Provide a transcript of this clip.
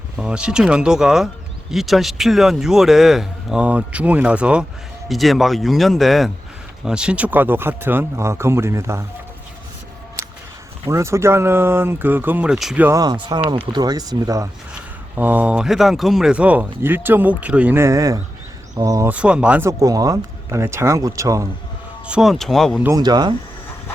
신축 연도가 2017년 6월에 준공이 나서 이제 막 6년 된 신축과도 같은 건물입니다. 오늘 소개하는 그 건물의 주변 상황을 한번 보도록 하겠습니다. 해당 건물에서 1.5km 이내에 수원 만석공원, 그다음에 장안구청, 수원 종합운동장,